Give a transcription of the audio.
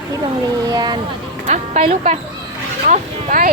ที่โรงเรียนอ่ะไปลูกไป เอาไป